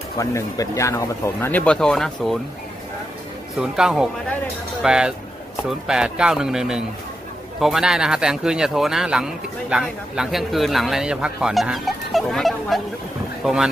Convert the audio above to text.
วันหนึ่งเป็ดย่างนครปฐมนะนี่เบอร์โทรนะ 096 808 9111 โทรมาได้นะฮะแต่กลางคืนอย่าโทรนะหลังเที่ยงคืนหลังอะไรนี่จะพักผ่อนนะฮะโทรมา